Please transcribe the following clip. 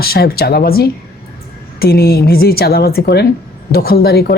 সাহেব চাঁদাবাজি, তিনি নিজেই চাঁদাবাজি করেন, দখলদারি করেন।